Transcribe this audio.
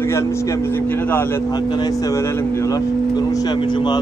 Gelmişken bizimkini de hallet, hakkı neyse verelim diyorlar. Durmuşken bir cuma.